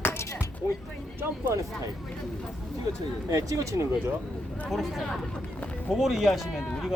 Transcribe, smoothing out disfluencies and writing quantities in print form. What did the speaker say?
공이 점프하는 스타일. 찍어쳐야 돼. 네, 찍어치는 거죠. 그런 스타일. 그거를 이해하시면 돼요. 우리가.